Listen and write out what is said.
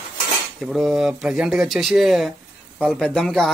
ఇప్పుడు ప్రజెంట్గా వచ్చేసి వాళ్ళ పెద్దమ్మకి.